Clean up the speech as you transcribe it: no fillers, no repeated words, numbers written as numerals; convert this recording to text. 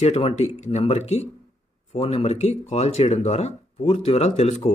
ఇచ్చేటువంటి నెంబర్కి, ఫోన్ నెంబర్కి కాల్ చేయడం ద్వారా పూర్తి వివరాలు తెలుసుకోవచ్చు.